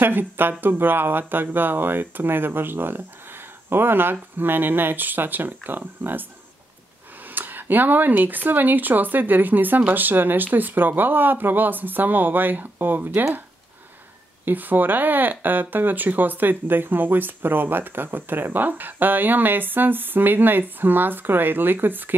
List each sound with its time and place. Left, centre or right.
0.0 s speech: right
7.3 s speech: right
14.4 s speech: right